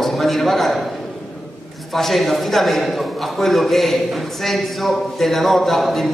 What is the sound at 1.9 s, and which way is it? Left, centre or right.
A man's voice, centre.